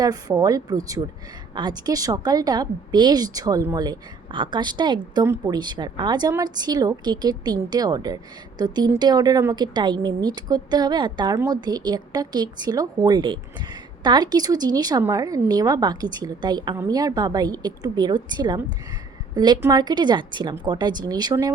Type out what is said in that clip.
আর ফল প্রচুর। আজকে সকালটা বেশ ঝলমলে, আকাশটা একদম পরিষ্কার। আজ আমার ছিল কেকের 3টে অর্ডার, তো 3টে অর্ডার আমাকে টাইমে মিট করতে হবে, আর তার মধ্যে একটা কেক ছিল হোল ডে। তার কিছু জিনিস আমার নেওয়া বাকি ছিল, তাই আমি আর বাবাই একটু বেরোচ্ছিলাম, লেক মার্কেটে যাচ্ছিলাম, কটা জিনিসও নেওয়া।